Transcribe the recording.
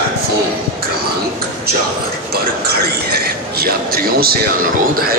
Platform क्रमांक 4 पर खड़ी है। यात्रियों से अनुरोध है।